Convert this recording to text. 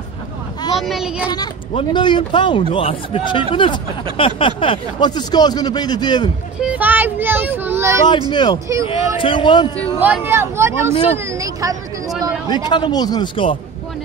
1 million. £1 million? Oh, that's a bit cheap, isn't it? What's the score's going to be today then? 5-0 Sunderland. 5-0. 2-1. 2-1. 1-0. 1-0 Sunderland. Lee Campbell's going to score. Lee Campbell's going to score.